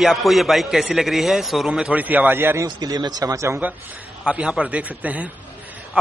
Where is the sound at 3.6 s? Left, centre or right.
Right.